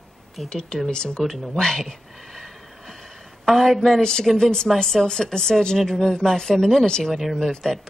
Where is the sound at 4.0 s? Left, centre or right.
Centre.